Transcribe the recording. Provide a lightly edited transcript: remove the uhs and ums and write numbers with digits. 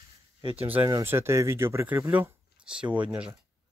Этим займемся. Это я видео прикреплю сегодня же.